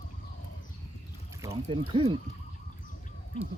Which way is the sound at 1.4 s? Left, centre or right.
Centre.